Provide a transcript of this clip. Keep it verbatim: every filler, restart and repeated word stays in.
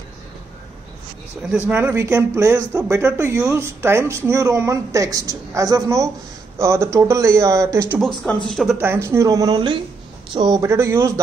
So in this manner we can place the better to use Times New Roman text. As of now, uh, the total uh, textbooks consist of the Times New Roman only. So better to use that.